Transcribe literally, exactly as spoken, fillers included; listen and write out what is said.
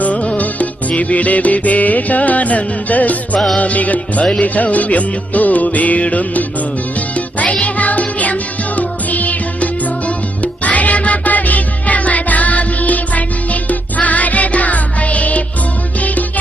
ഇവിടെ വിവേകാനന്ദ സ്വാമികൾ ബലിഹവ്യം തൂവിടുന്നു. ബലിഹവ്യം തൂവിടുന്നു. പരമപവിത്രമതാമീ മണ്ണിൽ ഭാരതാംബയെ പൂജിക്കാൻ.